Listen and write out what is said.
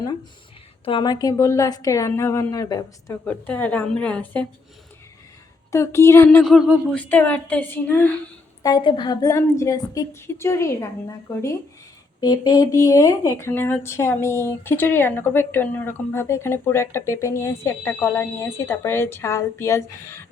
না। তো আমাকে বললো আজকে রান্না বান্নার ব্যবস্থা করতে, আর আমরা আছে। তো কি রান্না করব বুঝতে পারতেছি না, তাই তো ভাবলাম যে আজকে খিচুড়ি রান্না করি পেঁপে দিয়ে। এখানে হচ্ছে আমি খিচুড়ি রান্না করবো একটু অন্যরকমভাবে। এখানে পুরো একটা পেঁপে নিয়ে আসি, একটা কলা নিয়ে আসি, তারপরে ঝাল, পেঁয়াজ।